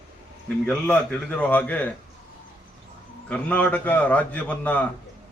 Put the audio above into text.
ನಿಮಗೆಲ್ಲ ತಿಳಿದಿರೋ ಹಾಗೆ ಕರ್ನಾಟಕ ರಾಜ್ಯವನ್ನ